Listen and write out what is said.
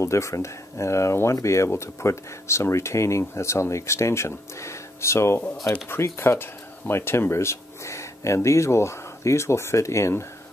Different, and I want to be able to put some retaining that's on the extension. So I pre-cut my timbers, and these will fit in.